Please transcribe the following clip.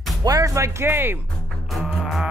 Where's my game?